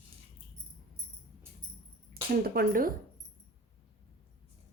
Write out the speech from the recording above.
చింతపండు.